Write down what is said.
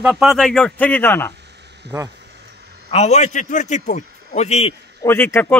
Da pada još 3 dana. Da. A ovo je četvrti put. Odi kako.